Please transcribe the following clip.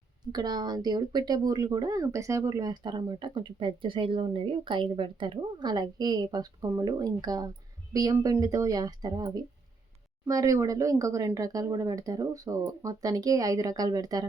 ఇక్కడ దేవుడికి పెట్టే బూరెలు కూడా పెసర బూరెలు వేస్తారనమాట. కొంచెం పెద్ద సైజులో ఉన్నవి ఒక 5 పెడతారు. అలాగే పసుపు కొమ్ములు, ఇంకా బియ్యం పిండితో చేస్తారు అవి. మర్రి వడలు ఇంకొక 2 రకాలు కూడా పెడతారు. సో మొత్తానికి 5 రకాలు పెడతారు.